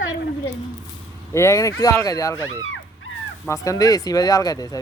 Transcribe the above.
এই এখানে একটু আলগা দে, আলগা দে, মাঝখান দিয়ে সিবা দিয়ে আলগা দে।